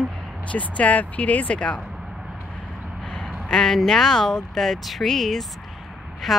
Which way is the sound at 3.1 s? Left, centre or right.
Centre.